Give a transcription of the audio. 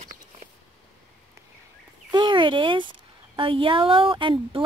There it is, a yellow and black.